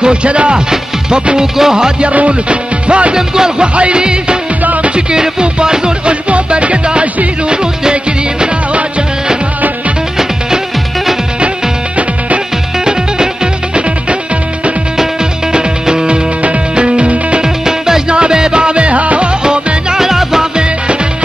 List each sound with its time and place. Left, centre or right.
0.0 s music: right
1.4 s music: right
2.1 s music: right
3.2 s music: right
3.6 s music: right
5.4 s music: right
6.2 s music: right
7.4 s music of bollywood: right
12.8 s music: right
15.5 s music: right
17.4 s music: centre
18.0 s music: right
19.4 s music: right
20.0 s music: centre